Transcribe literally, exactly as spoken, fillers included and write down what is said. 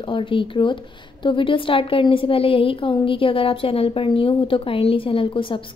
और रीग्रोथ। तो video start करने से पहले यही कहूँगी कि अगर आप चैनल पर न्यू हो तो काइंडली चैनल को सब्सक्राइब।